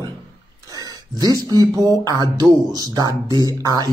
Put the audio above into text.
These people are those that they are.